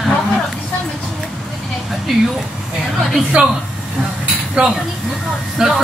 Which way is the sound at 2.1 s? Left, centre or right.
Centre.